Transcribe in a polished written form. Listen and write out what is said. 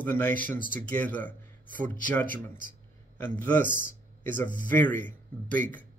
The nations together for judgment. And this is a very big